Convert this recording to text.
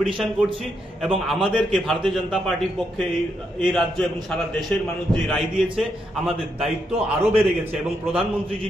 Competition করছি এবং আমাদেরকে ভারতীয় জনতা পার্টির পক্ষে এই রাজ্য এবং সারা দেশের মানুষ যে রায় দিয়েছে, আমাদের দায়িত্ব আরও বেড়ে গেছে। এবং প্রধানমন্ত্রীজি।